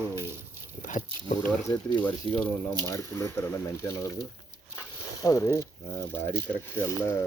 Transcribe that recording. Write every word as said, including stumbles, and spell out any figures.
ಮೂರು ವರ್ಷ ಐತ್ರಿ. ಈ ವರ್ಷಿಗೆ ಅವ್ರು ನಾವು ಮಾಡಿಕೊಂಡಿರ್ತಾರಲ್ಲ ಮೇಂಟೈನ್ ಅವ್ರದ್ದು. ಹೌದ್ರಿ. ಹಾಂ, ಭಾರಿ ಕರೆಕ್ಟ್ ಎಲ್ಲ.